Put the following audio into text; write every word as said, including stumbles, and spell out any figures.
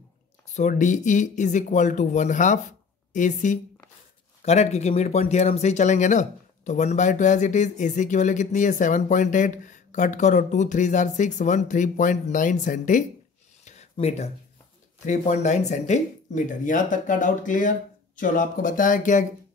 So D E is equal to one half A C, correct, क्योंकि mid point theorem से ही चलेंगे ना। तो one by two as it is, A C की value कितनी है seven point eight, cut करो two three are six one three point nine centimetre, three point nine centimetre. यहाँ तक का डाउट क्लियर? चलो आपको बताया क्या।